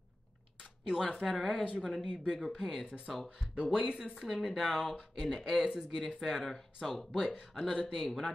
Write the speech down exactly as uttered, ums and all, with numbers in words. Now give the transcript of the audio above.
You want a fatter ass, you're gonna need bigger pants. And so the waist is slimming down and the ass is getting fatter. So, but another thing, when I